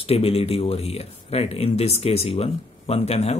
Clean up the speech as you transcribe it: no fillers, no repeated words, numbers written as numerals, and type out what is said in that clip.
Stability over here, right? In this case even one can have